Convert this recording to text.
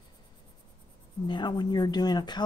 Now when you're doing a